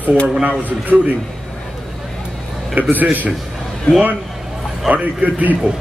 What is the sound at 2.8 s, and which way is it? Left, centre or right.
Speech, right.